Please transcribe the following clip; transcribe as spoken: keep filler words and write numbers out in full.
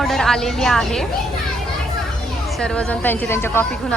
Order आलेली आहे. सर्वजण त्यांची त्यांच्या कॉफी घेऊन.